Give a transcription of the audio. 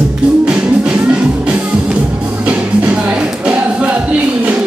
Bai, raz, dva, tri.